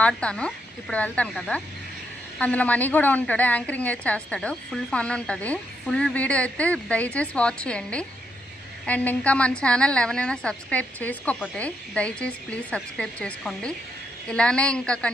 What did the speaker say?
ఆడతాను, ఇప్పుడు వెళ్తాను కదా. అందులో మనీ కూడా ఉంటాడు, యాంకరింగ్ అయితే చేస్తాడు. ఫుల్ ఫన్ ఉంటుంది. ఫుల్ వీడియో అయితే దయచేసి వాచ్ చేయండి. అండ్ ఇంకా మన ఛానల్ ఎవరైనా సబ్స్క్రైబ్ చేసుకోకపోతే దయచేసి ప్లీజ్ సబ్స్క్రైబ్ చేసుకోండి. ఇలానే ఇంకా.